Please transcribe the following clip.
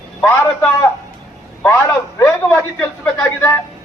ಭಾರತ ಬಹಳ ವೇಗವಾಗಿ ಚಲಿಸಬೇಕಾಗಿದೆ.